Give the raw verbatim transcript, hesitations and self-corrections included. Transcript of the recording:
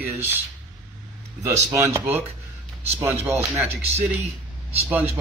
Is the Sponge Book, SpongeBob's Magic City, SpongeBob.